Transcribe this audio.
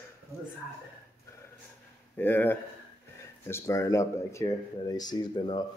Oh, it's hot. Yeah, it's burning up back here. That AC's been off.